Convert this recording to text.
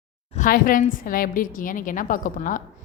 Hi friends, எல்லாம் எப்படி இருக்கீங்க? இன்றைக்கி என்ன பார்க்க போனால்,